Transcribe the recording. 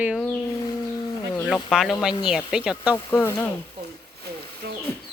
Los pav lawv mas nyiam peb cov tauj kawg na.